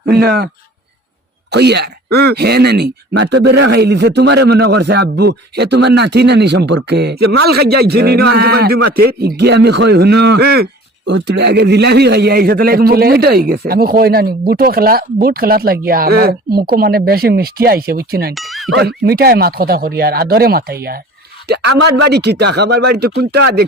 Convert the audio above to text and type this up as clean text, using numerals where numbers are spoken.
হুনো, কইয়ার, হে নানি, মাতো বেড়া খাইলিছে, তোমারে মনে করছে আব্বু, হে তোমার নাতি নানি সম্পর্কে। তে মাল খাই যাইছে নি, না, আন্দু মান্দু মাতে। ইগি আমি কই হুনো। ও তুই আগে জিলাপি খাইয়া আইছে, তাহলে এক মুখ মিঠা হয়ে গেছে। আমি কই না নি, বুট খেলাত লাগিয়া আমার মুখো মানে বেশি মিষ্টি আইছে, বুঝছি না নি? ইটা মিঠাই মাত কথা করি আর আদরে মাতাই আর। তে আমার বাড়ি কিতা? আমার বাড়ি তো কুনতা।